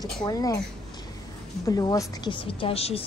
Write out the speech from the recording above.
Прикольные блестки светящиеся.